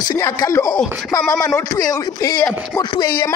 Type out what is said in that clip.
Nyaka lowo ma mama notwe iye, motwe iye.